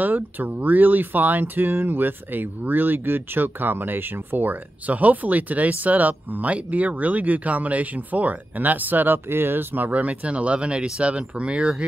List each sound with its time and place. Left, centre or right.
0.0 s speech: right
9.8 s speech: right